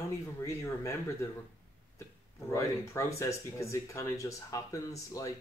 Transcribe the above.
Don't even really remember the writing process because it kind of just happens. Like.